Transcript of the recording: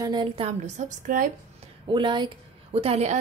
Channel تعملوا subscribe و like وتعليقات.